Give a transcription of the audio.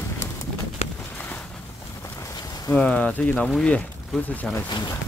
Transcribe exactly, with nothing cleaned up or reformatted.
와, 저기 나무 위에 버섯이 하나 있습니다.